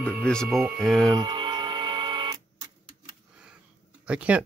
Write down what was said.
Bit visible, and I can't